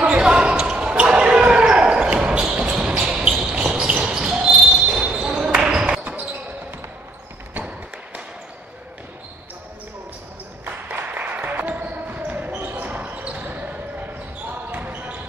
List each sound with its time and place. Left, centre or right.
0.0 s basketball bounce: centre
6.0 s basketball bounce: right
7.5 s a sound: right
10.6 s basketball bounce: right